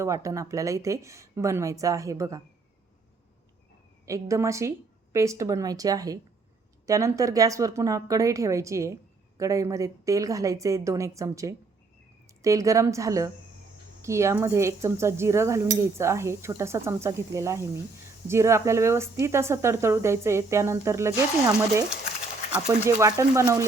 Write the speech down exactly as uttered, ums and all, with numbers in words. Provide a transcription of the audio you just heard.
वाटण आपल्याला इथे बनवायचं आहे. बघा, एकदम अशी पेस्ट बनवायची आहे. त्यानंतर गॅसवर पुन्हा कढई ठेवायची आहे. कढईमध्ये तेल घालायचे आहे दोन एक चमचे. तेल गरम झालं की यामध्ये एक चमचा जिरं घालून घ्यायचं आहे. छोटासा चमचा घेतलेला आहे मी. जिरं आपल्याला व्यवस्थित असं तडतडू द्यायचं आहे. त्यानंतर लगेच ह्यामध्ये आपण जे वाटण बनवले.